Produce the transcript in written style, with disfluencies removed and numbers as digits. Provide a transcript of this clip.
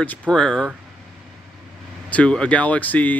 Prayer to a Galaxy